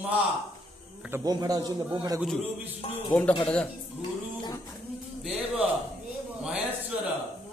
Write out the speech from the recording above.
একটা বোম ফাটা হচ্ছে, বোম ফাটা গুজু, বোমটা ফাটা যা। গুরু দেব মহেশ্বর।